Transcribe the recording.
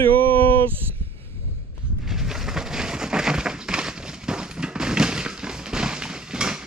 Adios.